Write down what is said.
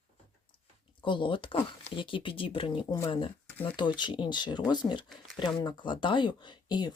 колодках, які підібрані у мене на той чи інший розмір, прям накладаю і.